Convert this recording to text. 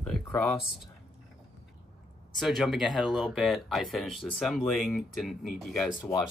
Put it across. So jumping ahead a little bit, I finished assembling, didn't need you guys to watch